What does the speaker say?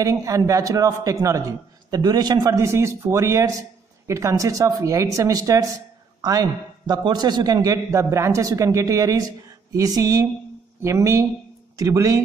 And Bachelor of Technology. The duration for this is 4 years. It consists of 8 semesters, and the courses you can get, the branches you can get here is ECE, ME, EEE.